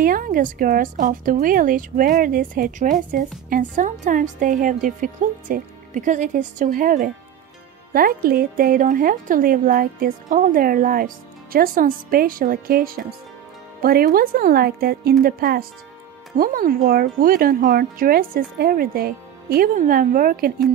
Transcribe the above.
Youngest girls of the village wear these headdresses, and sometimes they have difficulty because it is too heavy. Likely they don't have to live like this all their lives, just on special occasions. But it wasn't like that in the past. Women wore wooden horn dresses every day, even when working in.